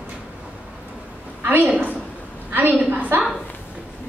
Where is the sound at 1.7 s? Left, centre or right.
Right.